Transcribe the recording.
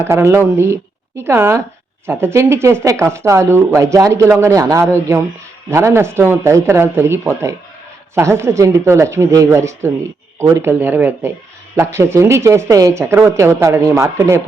ఆకారంలో ఉంది. ఇక శతచండి చేస్తే కష్టాలు, వైద్యానికి లొంగని అనారోగ్యం, ధన నష్టం తదితరాలు తొలగిపోతాయి. సహస్ర చండితో లక్ష్మీదేవి వరిస్తుంది, కోరికలు నెరవేరుతాయి. 1,00,000 చండీ చేస్తే చక్రవర్తి అవుతాడని మార్కండేయ.